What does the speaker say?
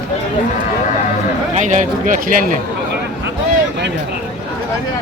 নাই ভাই, দুধগুলো খিলেন না।